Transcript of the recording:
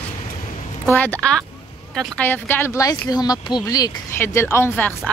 وهاد كتلقايها في كاع البلايص اللي هما publiques، حيت ديال انفيرس.